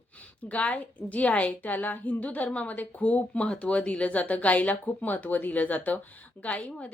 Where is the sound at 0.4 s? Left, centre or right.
Left.